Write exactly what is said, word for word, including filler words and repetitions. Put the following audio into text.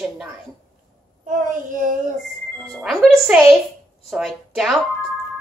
Nine. Oh, yes. So I'm gonna save so I don't.